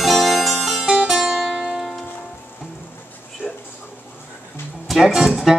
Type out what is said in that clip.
Shit. Jack sits down.